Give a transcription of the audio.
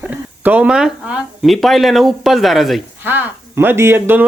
Comma, मी पाहिलं ना उपवास धरा जाई. हा. मधी एक दोन.